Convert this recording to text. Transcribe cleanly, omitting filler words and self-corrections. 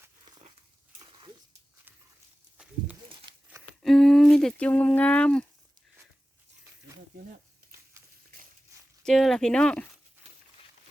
มีแต่จุ่มงามๆ เจอแล้วพี่น้อง